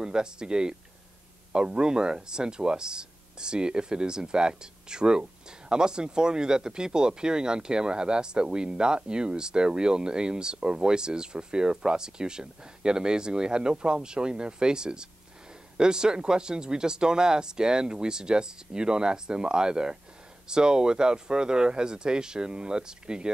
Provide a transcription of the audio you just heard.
Investigate a rumor sent to us to see if it is in fact true. I must inform you that the people appearing on camera have asked that we not use their real names or voices for fear of prosecution, yet amazingly had no problem showing their faces. There's certain questions we just don't ask, and we suggest you don't ask them either. So, without further hesitation, let's begin.